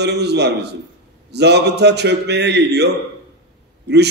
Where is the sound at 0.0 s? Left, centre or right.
Right.